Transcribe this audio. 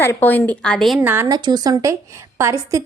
సరిపోయింది. అదే నాన్న చూసుంటే పరిస్థితి.